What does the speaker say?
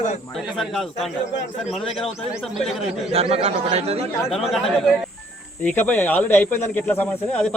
ఒకసారి కాదు, ఒకసారి మన దగ్గర అవుతుంది, ఒకసారి మీ దగ్గర అవుతుంది. ధర్మకాండ ఒకటి అవుతుంది. ధర్మకాండ ఇకపై ఆల్రెడీ అయిపోయిన దానికి ఎట్లా సమస్య అది.